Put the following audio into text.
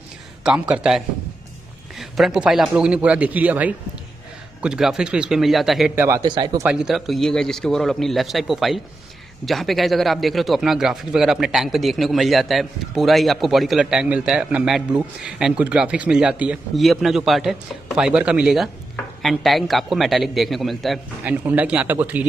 काम करता है। फ्रंट प्रोफाइल आप लोगों ने पूरा देख ही लिया भाई, कुछ ग्राफिक्स भी इस पर मिल जाता है। हेड पे अब आते हैं साइड प्रोफाइल की तरफ, तो ये गाइस इसके ओवरऑल अपनी left side profile, जहाँ पे गाइस अगर आप देख रहे हो तो अपना ग्राफिक्स वगैरह अपने टैंक पे देखने को मिल जाता है। पूरा ही आपको body colour tank मिलता है, अपना matte blue and कुछ ग्राफिक्स मिल जाती है। ये अपना जो पार्ट है फाइबर का मिलेगा एंड टैंक आपको मेटालिक देखने को मिलता है। एंड होंडा की यहाँ पे आपको 3D।